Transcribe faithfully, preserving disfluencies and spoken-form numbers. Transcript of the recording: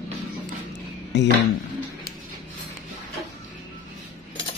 Ayan.